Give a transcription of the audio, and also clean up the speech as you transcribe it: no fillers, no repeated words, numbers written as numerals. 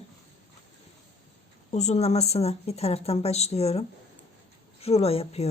Uzunlamasını bir taraftan başlıyorum. Rulo yapıyorum.